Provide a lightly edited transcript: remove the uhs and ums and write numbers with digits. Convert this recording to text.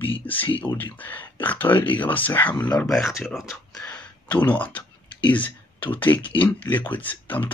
B, C or D. اختار الإجابة الصحيحة من الأربع اختيارات. To نقط is to take in liquids.